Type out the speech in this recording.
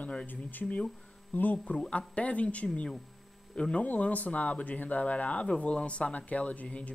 Menor de 20 mil. Lucro até 20 mil, eu não lanço na aba de renda variável, eu vou lançar naquela de rendimento.